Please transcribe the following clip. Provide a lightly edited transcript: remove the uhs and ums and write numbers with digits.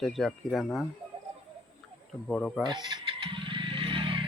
এটা জাকিরানা, একটা বড় গাছ।